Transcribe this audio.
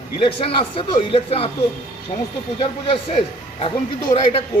Election আসছে তো, election আসতো, সমস্ত প্রচার প্রচার শেষ, এখন কিন্তু ওরা এটা।